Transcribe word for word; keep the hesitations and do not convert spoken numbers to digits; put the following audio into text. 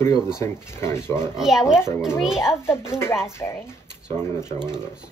Three of the same kind, so I, I'll, I'll Yeah, we have try one of those. three of the blue raspberry. So I'm gonna try one of those.